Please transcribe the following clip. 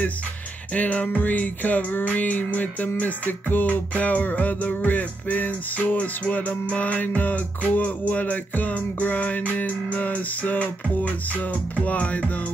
And I'm recovering with the mystical power of the rip and source. What a minor court, what I come grinding the support, supply the.